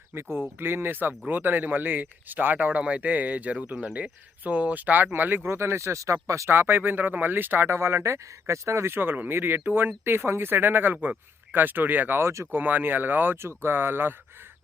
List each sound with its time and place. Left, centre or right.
0.6 s speech: right
6.5 s speech: right
9.0 s speech: right
12.2 s speech: right
12.5 s speech: right
13.3 s speech: right